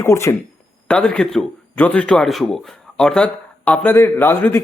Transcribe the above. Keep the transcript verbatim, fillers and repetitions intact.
করছেন তাদের ক্ষেত্রেও যথেষ্ট হারে শুভ। অর্থাৎ আপনাদের রাজনৈতিক।